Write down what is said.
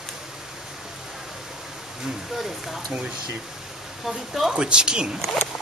うん。どうですか？美味しい。本当？これチキン？